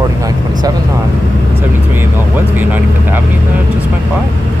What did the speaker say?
4927 on 73 Mill Woods via 95th Avenue that just went by.